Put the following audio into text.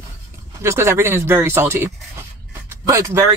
Just because everything is very salty. But it's very